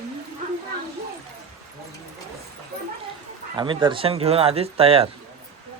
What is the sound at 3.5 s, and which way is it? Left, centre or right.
Speech, centre.